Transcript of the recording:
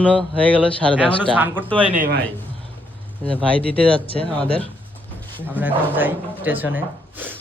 হয়ে গেল 10:30। স্নান করতে পারি নাই ভাই। ভাই দিতে যাচ্ছে আমাদের, আমরা এখন যাই স্টেশনে।